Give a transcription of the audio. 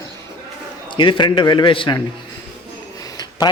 ఇది front elevation అండి.